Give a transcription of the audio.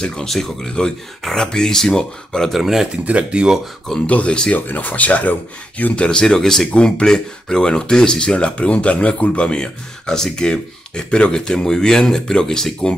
El consejo que les doy rapidísimo para terminar este interactivo con dos deseos que no fallaron y un tercero que se cumple. Pero bueno, ustedes hicieron las preguntas, no es culpa mía. Así que espero que estén muy bien, espero que se cumpla.